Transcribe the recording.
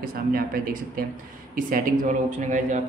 सामने यहाँ पे देख सकते हैं कि सेटिंग्स वाला ऑप्शन है गाइस। आप।